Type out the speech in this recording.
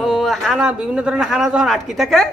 হানা, বিভিন্ন ধরনের হানা যখন আটকি থাকে।